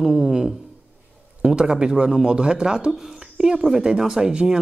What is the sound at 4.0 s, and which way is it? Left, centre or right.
Speech, centre.